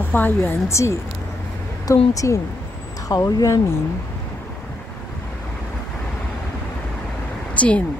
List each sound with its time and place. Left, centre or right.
0.0 s speech: left
0.7 s speech: left
1.9 s speech: left
3.1 s speech: left
7.5 s speech: left